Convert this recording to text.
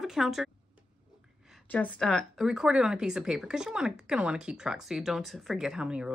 A counter, just record it on a piece of paper because you're gonna want to keep track so you don't forget how many rows.